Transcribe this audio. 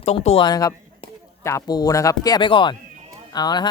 ตรงตัวนะครับ จ่าปูนะครับ แก้ไปก่อน เอาละฮะ